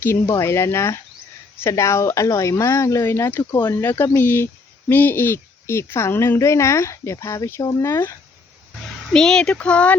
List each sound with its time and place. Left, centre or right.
0.0 s speech: left
9.0 s speech: centre